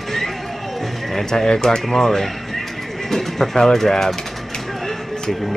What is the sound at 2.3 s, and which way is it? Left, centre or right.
Bird, centre.